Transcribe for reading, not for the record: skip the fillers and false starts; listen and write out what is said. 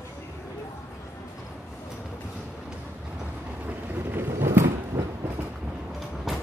(no speech)